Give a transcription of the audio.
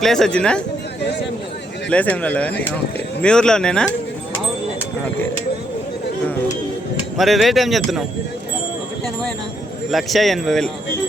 Place వచ్చిందా? Place ఏం రాలేదు కానీ ఓకే. మీ ఊర్లోనేనా? ఓకే. మరి రేట్ ఏం చెప్తున్నావు? 1,80,000.